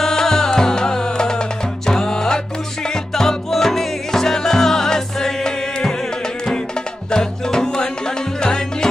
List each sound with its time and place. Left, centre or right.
0.0 s music: centre
7.1 s music: centre